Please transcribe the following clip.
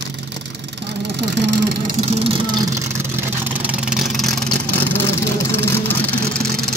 Tak nastartováno Krasičenka.